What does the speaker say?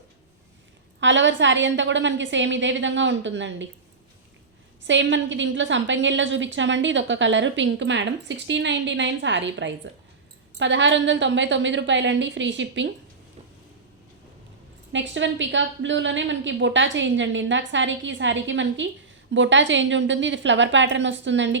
All over sari అంతా కూడా మనకి సేమ్ ఇదే విధంగా ఉంటుందండి. సేమ్ మనకి దీంట్లో సంపంగిల్లో చూపించామండి. ఇది ఒక colour pink madam. 1699 sari price, 1699 రూపాయలండి, free shipping. Next one peacock బ్లూలోనే మనకి బుటా చేంజ్ అండి. ఇందాక శారీకి ఈ శారీకి మనకి బుటా చేంజ్ ఉంటుంది. ఇది ఫ్లవర్ ప్యాటర్న్ వస్తుందండి.